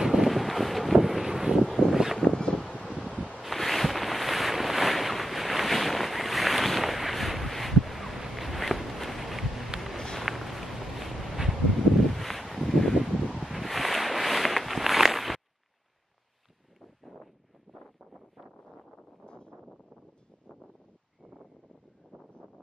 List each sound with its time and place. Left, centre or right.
0.0 s vehicle: centre
1.9 s a sound: centre
2.3 s wind: left
3.4 s boat: centre
8.2 s a sound: centre
12.1 s wind: centre
13.4 s walk: centre